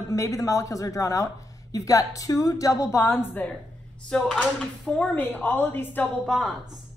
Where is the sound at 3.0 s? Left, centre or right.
Left.